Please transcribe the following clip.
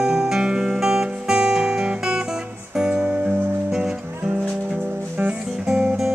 (no speech)